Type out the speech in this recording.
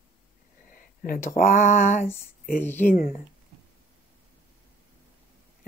Le droaz est yin.